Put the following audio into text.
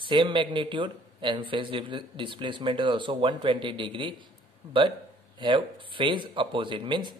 Same magnitude and phase displacement is also 120 degree, but have phase opposite, means